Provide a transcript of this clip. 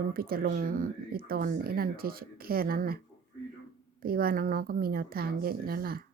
พี่จะลงอีตอนไอ้นั่นเฉยๆแค่นั้นนะ พี่ว่าน้องๆก็มีแนวทางเยอะอยู่แล้วล่ะ